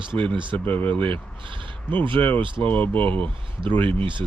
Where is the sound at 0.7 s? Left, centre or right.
Left.